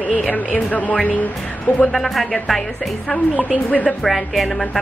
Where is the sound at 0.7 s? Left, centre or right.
Left.